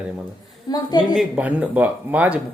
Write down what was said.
मला. मग मी भांडण माझे.